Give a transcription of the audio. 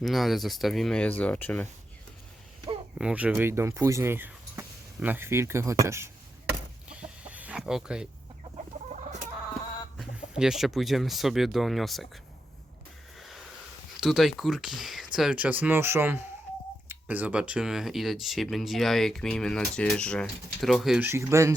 No ale zostawimy je, zobaczymy. Może wyjdą później. Na chwilkę chociaż. Okej. Jeszcze pójdziemy sobie do niosek. Tutaj kurki cały czas noszą. Zobaczymy, ile dzisiaj będzie jajek. Miejmy nadzieję, że trochę już ich będzie.